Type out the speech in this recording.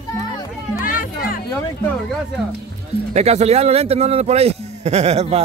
Gracias. Tío Víctor, gracias. De casualidad los lentes no andan por ahí.